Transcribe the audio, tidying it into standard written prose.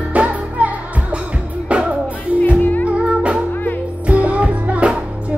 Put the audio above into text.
Around, oh, and I won't be satisfied.